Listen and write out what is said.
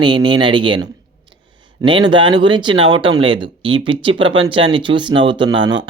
అని నేను అడిగాను. నేను దాని గురించి నవ్వటం లేదు, ఈ పిచ్చి ప్రపంచాన్ని చూసి నవ్వుతున్నాను.